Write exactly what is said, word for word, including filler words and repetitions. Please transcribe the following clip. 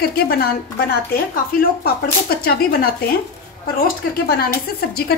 करके बना बनाते हैं। काफ़ी लोग पापड़ को कच्चा भी बनाते हैं, पर रोस्ट करके बनाने से सब्जी का।